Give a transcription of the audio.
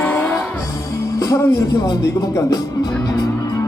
사람이 이렇게 많은데 이거밖에 안 돼.